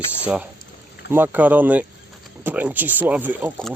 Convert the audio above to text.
Makarony Pręcisławy, o.